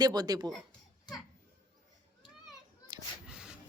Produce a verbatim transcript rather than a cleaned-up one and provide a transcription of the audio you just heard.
দেবো দেবো।